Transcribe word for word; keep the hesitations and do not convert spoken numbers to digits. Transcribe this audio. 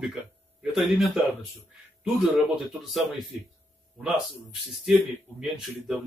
Это элементарно все. Тут же работает тот же самый эффект. У нас в системе уменьшили давление.